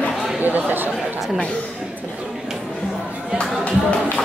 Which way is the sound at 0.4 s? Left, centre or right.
Right.